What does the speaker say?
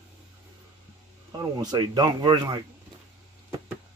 I don't want to say donk version, like.